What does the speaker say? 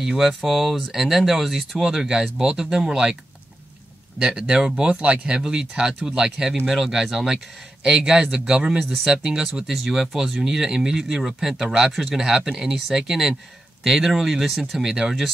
UFOs. And then there was these two other guys. Both of them were like, they were both like heavily tattooed, like heavy metal guys. I'm like, hey guys, the government's decepting us with these UFOs. You need to immediately repent. The rapture is gonna happen any second. And they didn't really listen to me. They were just